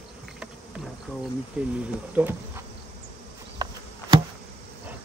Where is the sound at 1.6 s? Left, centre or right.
Centre.